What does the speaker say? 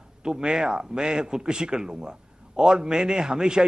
तो मैं खुदकुशी कर लूँगा। और मैंने हमेशा।